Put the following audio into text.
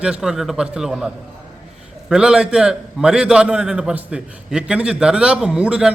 చేసుకునేటువంటి పరిస్థితులు ఉన్నారు. పిల్లలైతే మరీ దారుణమైనటువంటి పరిస్థితి. ఇక్కడి నుంచి దరిదాపు 3 గంటల.